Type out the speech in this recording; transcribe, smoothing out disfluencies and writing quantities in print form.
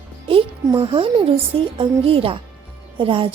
એક મહાન ઋષિ અંગીરા.